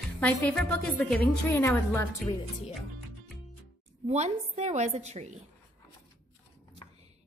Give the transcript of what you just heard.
My favorite book is The Giving Tree, and I would love to read it to you. Once there was a tree.